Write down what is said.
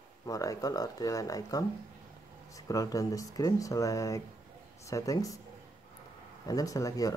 More icon or three line icon. Scroll down the screen, select settings, and then select your